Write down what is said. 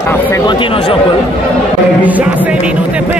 Se continuă jocul. 6 minute pe